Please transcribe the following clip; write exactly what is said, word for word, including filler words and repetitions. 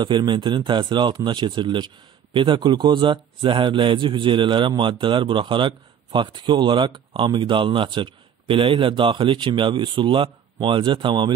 Fermentinin təsiri altında keçirilir. Beta-qlükoza zəhərləyici hüceyrələrə maddələr buraxaraq faktiki olaraq amigdalını açır. Beləliklə, daxili kimyəvi üsulla müalicə tamamilə.